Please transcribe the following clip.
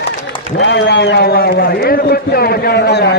ವಾ ವಾ ವಾ ವಾ ವಾ, ಏನು ಗೊತ್ತು.